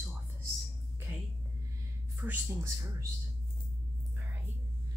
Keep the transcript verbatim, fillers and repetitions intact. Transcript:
Office, okay? First things first, all right?